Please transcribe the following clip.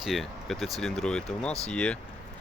П'ятициліндровий, то у нас є.